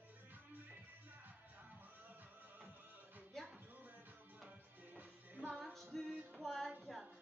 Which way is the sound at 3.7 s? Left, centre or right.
Right.